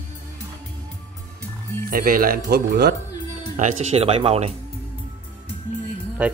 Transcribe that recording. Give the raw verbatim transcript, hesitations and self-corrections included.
Đây về là em thổi bụi hết. Đấy, chiếc xe là bảy màu này. Đây.